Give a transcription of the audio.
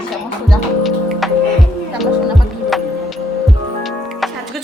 আমার সোজা, আমার সোনা পাখি। সাজগোজ।